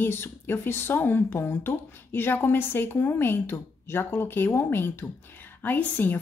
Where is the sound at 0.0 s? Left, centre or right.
Left.